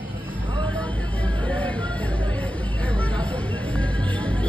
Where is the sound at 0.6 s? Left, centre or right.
Centre.